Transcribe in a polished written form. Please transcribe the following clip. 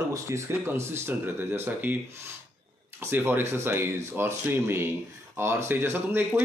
उस चीज़ के लिए कंसिस्टेंट रहते हैं, जैसा कि से फॉर एक्सरसाइज और स्विमिंग और से जैसा तुमने कोई।